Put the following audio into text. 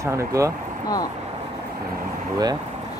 唱的歌？嗯。嗯，왜？